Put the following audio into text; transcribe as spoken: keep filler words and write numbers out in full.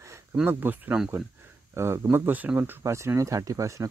Gemek bosturangkon gemek bosturangkon two percent ni thirty percent.